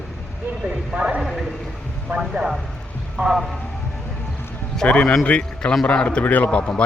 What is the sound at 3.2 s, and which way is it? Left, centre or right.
Speech, right.